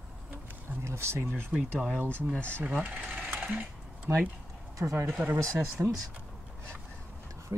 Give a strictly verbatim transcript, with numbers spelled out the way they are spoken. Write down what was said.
And you'll have seen there's wee dials in this, so that might provide a bit of resistance.